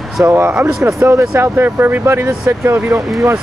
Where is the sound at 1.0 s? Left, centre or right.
Right.